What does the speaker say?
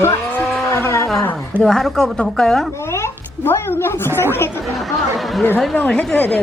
그리고 하루카부터 볼까요? 네. 뭘 의미하는지 설명해주세요. 이게 설명을 해줘야 돼요.